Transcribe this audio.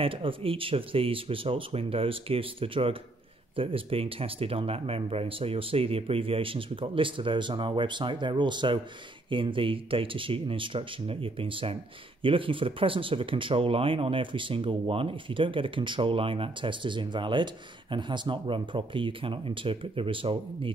Head of each of these results windows gives the drug that is being tested on that membrane. So you'll see the abbreviations. We've got a list of those on our website. They're also in the datasheet and instruction that you've been sent. You're looking for the presence of a control line on every single one. If you don't get a control line, that test is invalid and has not run properly. You cannot interpret the result.